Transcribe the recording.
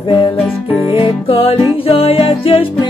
Velas que recolhem joias de esplendor.